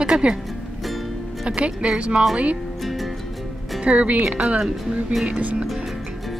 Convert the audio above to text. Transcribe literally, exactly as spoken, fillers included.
Look up here. Okay, there's Molly, Kirby, and then Ruby is in the back.